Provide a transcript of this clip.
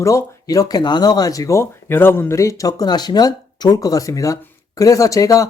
이렇게 나눠가지고 여러분들이 접근하시면 좋을 것 같습니다. 그래서 제가